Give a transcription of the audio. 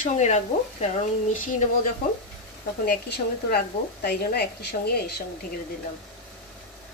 সঙ্গে রাখবো, কারণ মিশিয়ে নেবো যখন তখন একই সঙ্গে তো রাখবো, তাই জন্য একই সঙ্গে এর সঙ্গে ঢেকে দিলাম।